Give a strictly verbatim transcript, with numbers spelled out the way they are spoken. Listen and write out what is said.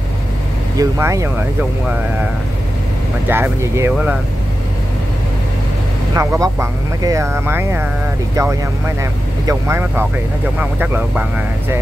Dư máy nhưng mà nói chung là mình chạy mình về dèo nó lên, nó không có bóc bằng mấy cái máy điện trôi nha mấy anh em. Nói chung máy máy phọt thì nói chung nó không có chất lượng bằng xe.